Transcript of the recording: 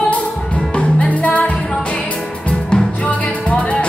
Menari ronggeng, joget modern.